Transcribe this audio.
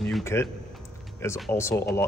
New kit is also a lot